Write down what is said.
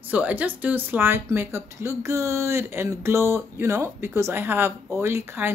So I just do slight makeup to look good and glow, you know, because I have oily kind.